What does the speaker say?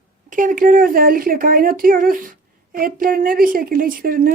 Kemikleri özellikle kaynatıyoruz. Etlerine bir şekilde içlerinden.